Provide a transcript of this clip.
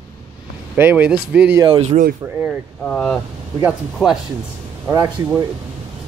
But anyway, this video is really for Eric. We got some questions, or actually,